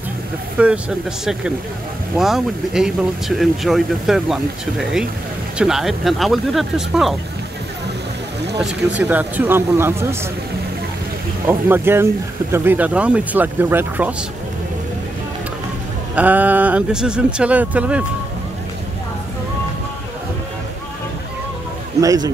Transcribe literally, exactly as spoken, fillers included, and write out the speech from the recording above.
The first and the second one will be able to enjoy the third one today, tonight, and I will do that as well. As you can see, there are two ambulances of Magen David Adom. It's like the Red Cross. Uh, and this is in Tel, Tel Aviv. Amazing.